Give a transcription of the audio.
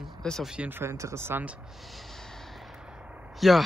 Das ist auf jeden Fall interessant. Ja.